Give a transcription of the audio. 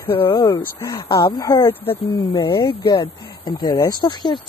Because I've heard that Meghan and the rest of her